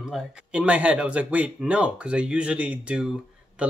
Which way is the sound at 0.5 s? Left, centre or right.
Right.